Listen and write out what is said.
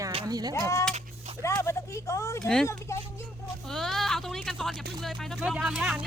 อันนี้แล้ว ได้มาตรงนี้ก่อน เออเอาตรงนี้กันก่อนอย่าเพิ่งเลยไปนะพี่น้อง เอาหญ้า